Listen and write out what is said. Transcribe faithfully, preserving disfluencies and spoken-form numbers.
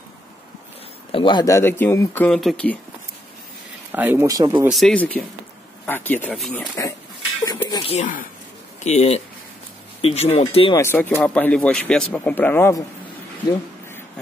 Tá guardado aqui em um canto aqui. Aí eu mostrando pra vocês aqui. Aqui a travinha. Deixa eu pegar aqui. Que eu desmontei, mas só que o rapaz levou as peças pra comprar nova. Entendeu?